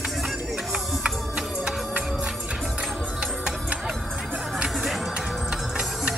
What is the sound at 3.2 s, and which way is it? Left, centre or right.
Music, centre.